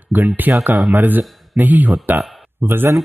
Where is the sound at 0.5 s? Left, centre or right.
Right.